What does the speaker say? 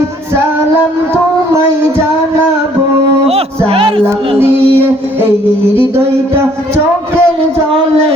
সালাম তোমায় জানাবো, সালাম দিয়ে এই হৃদয়টা চোখের জলে।